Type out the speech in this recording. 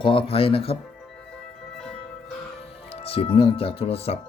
ขออภัยนะครับ สืบเนื่องจากโทรศัพท์